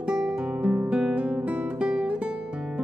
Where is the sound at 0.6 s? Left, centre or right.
Right.